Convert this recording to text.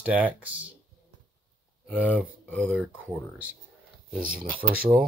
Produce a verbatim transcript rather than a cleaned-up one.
Stacks of other quarters. This is from the first roll.